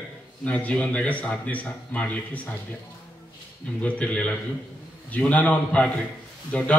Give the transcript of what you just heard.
ನಾ ಜೀವನದಾಗ ಸಾಧನೆ ಮಾಡಲಿಕ್ಕೆ ಸಾಧ್ಯ. ನಿಮ್ಗೆ ಗೊತ್ತಿರಲಿ ಎಲ್ಲರಿಗೂ, ಜೀವನಾನ ಒಂದು ಪಾಠ ರೀ. ದೊಡ್ಡ.